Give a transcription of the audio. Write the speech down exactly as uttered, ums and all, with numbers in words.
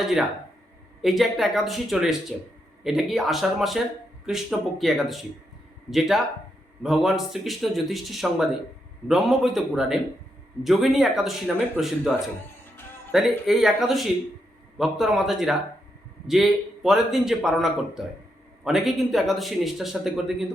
মাতাজিরা, এই যে একটা একাদশী চলে এসছে, এটা কি আষাঢ় মাসের কৃষ্ণপক্ষী একাদশী, যেটা ভগবান শ্রীকৃষ্ণ যুধিষ্ঠির সংবাদে ব্রহ্মবৈবর্ত পুরাণে যোগিনী একাদশী নামে প্রসিদ্ধ আছে। তাহলে এই একাদশীর ভক্তরা মাতাজিরা যে পরের দিন যে পালনা করতে হয়, অনেকেই কিন্তু একাদশী নিষ্ঠার সাথে করতে কিন্তু।